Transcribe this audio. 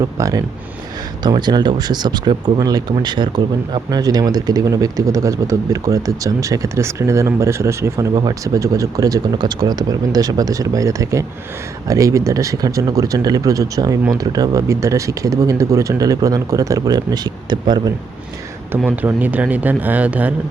পারেন। তো আমার চ্যানেলটা অবশ্যই সাবস্ক্রাইব করবেন, like, comment, share করবেন। আপনারা যদি আমাদেরকে দিয়ে কোনো ব্যক্তিগত কাজ বা তদবির করাতে চান, সেক্ষেত্রে স্ক্রিনে দেওয়া নম্বরে সরাসরি ফোনে বা হোয়াটসঅ্যাপে যোগাযোগ করে যে কোনো কাজ করাতে পারবেন দেশে বা দেশের বাইরে থেকে। আর এই বিদ্যাটা শেখার জন্য গুরুচণ্ডালী প্রযোজ্য। আমি মন্ত্রটা বা বিদ্যাটা শিখিয়ে দেবো, কিন্তু গুরুচণ্ডালী প্রদান করে তারপরে আপনি শিখতে পারবেন। তো মন্ত্র: নিদ্রা নিদান আয়াধার।